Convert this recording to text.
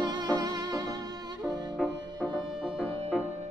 (no speech)